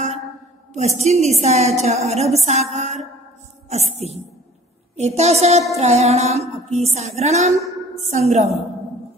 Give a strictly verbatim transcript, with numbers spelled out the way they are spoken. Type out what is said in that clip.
पश्चिमदिशायां च अरब सागर अस्ति। एतासां त्रयाणाम् अपि सागराणां सङ्गमः।